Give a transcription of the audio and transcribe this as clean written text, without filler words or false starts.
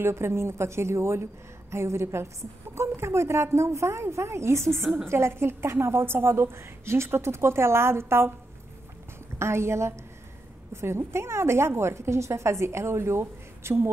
Olhou para mim com aquele olho, aí eu virei para ela e falei assim: não come carboidrato, não, vai, vai. Isso em cima do trio elétrico, aquele carnaval de Salvador, gente para tudo quanto é lado e tal. Aí eu falei: não tem nada, e agora? O que que a gente vai fazer? Ela olhou, tinha um